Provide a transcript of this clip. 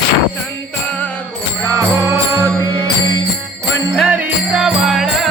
संत गोळा होती पंढरीचा वाडा.